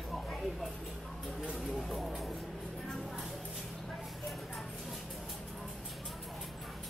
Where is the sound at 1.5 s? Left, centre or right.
Centre.